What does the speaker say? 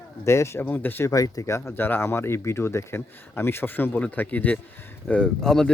দেশ এবং দেশের বাইরে থেকে যারা আমার এই ভিডিও দেখেন, আমি সবসময় বলে থাকি যে আমাদের।